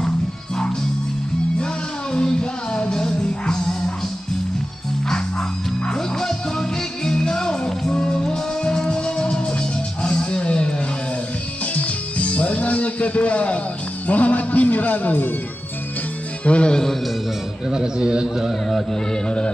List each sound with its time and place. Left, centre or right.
2.1 s music: left
5.9 s music: centre; by 15.3 s left
16.4 s speech: left
17.6 s a man's voice: centre
19.2 s speech: left